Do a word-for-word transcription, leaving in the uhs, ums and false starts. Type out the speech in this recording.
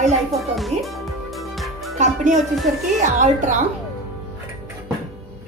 Oil అయిపోతుంది. Company వచ్చేసరికి ultra.